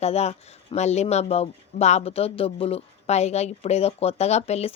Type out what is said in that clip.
కదా. మళ్ళీ మా బాబుతో దొబ్బులు. పైగా ఇప్పుడేదో కొత్తగా పెళ్లి.